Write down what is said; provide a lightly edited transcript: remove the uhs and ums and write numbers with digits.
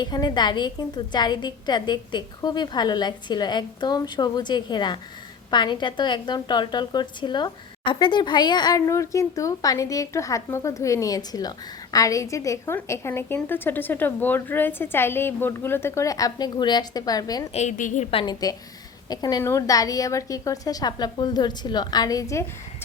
এখানে দাঁড়িয়ে কিন্তু চারিদিকটা দেখতে খুবই ভালো লাগছিল, একদম সবুজে ঘেরা, পানিটা তো একদম টলটল করছিল। আপনাদের ভাইয়া আর নূর কিন্তু পানি দিয়ে একটু হাত মুখও ধুয়ে নিয়েছিল। আর এই যে দেখুন, এখানে কিন্তু ছোট ছোট বোর্ড রয়েছে, চাইলে এই বোর্ডগুলোতে করে আপনি ঘুরে আসতে পারবেন এই দিঘির পানিতে। এখানে নূর দাঁড়িয়ে আবার কি করছে, শাপলা ফুল ধরছিল। আর এই যে